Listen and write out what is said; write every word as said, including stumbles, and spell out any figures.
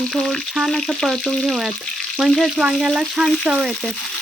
थोडं छान असं परतून घेऊयात, म्हणजेच वांग्याला छान चव येते.